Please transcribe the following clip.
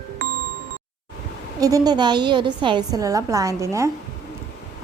ഇതിന്റെ ഈ ഒരു സൈസിലുള്ള പ്ലാന്റിന്.